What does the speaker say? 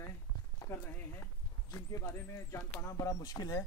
कर रहे हैं जिनके बारे में जान पाना बड़ा मुश्किल है।